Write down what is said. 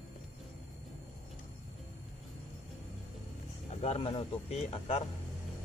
Agar menutupi akar.